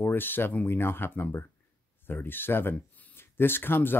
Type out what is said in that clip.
4 is 7. We now have number 37. This comes